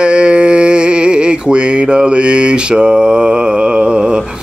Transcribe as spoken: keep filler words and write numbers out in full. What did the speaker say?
Queen Alicia.